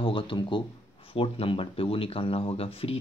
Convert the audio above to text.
होगा तुमको fourth number पे, वो निकालना होगा फ्री।